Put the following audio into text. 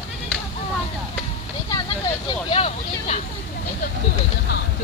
等一下，那个先不要，我跟你讲，那个裤子哈。